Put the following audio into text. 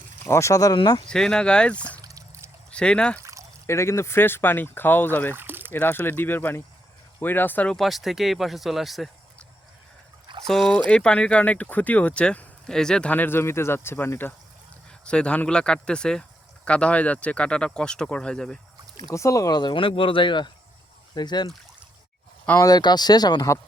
অসাধারণ না? সেই না গাইজ, সেই না? এটা কিন্তু ফ্রেশ পানি, খাওয়াও যাবে। এটা আসলে ডিবের পানি, ওই রাস্তার ওপাশ থেকে এই পাশে চলে আসছে। সো এই পানির কারণে একটু ক্ষতিও হচ্ছে। এই যে ধানের জমিতে যাচ্ছে পানিটা, সো এই ধানগুলা কাটতেছে, কাদা হয়ে যাচ্ছে, কাটাটা কষ্টকর হয়ে যাবে। গোসলও করা যাবে, অনেক বড় জায়গা দেখছেন। আমাদের কাজ শেষ, এখন হাত।